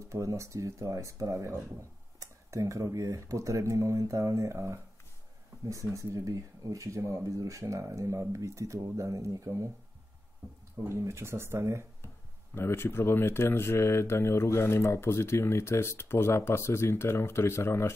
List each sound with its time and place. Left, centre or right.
0.1 s speech: right
10.8 s speech: right
12.5 s speech: left